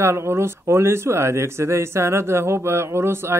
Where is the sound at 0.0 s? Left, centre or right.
Right.